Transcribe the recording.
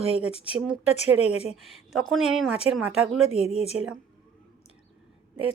হয়ে গেছে, মুখটা ছেড়ে গেছে, তখনই আমি মাছের মাথাগুলো দিয়ে দিয়েছিলাম।